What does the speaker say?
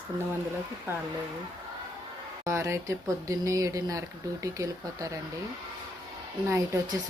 అందులోకి పాలు లేవు. వారైతే పొద్దున్నే 7:30కి డ్యూటీకి వెళ్ళిపోతారండి. నైట్ వచ్చేసి.